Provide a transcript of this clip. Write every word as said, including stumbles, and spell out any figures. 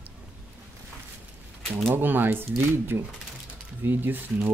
Então logo mais vídeo, vídeos novos.